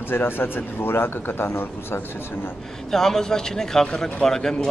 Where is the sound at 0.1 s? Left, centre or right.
Left.